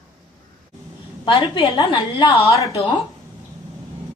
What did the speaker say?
பருப்பு எல்லாம் நல்லா ஆறட்டும்.